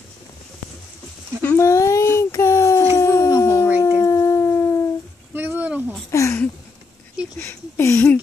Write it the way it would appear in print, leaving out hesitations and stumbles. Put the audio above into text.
Micah. Look at the little hole right there. Look at the little hole.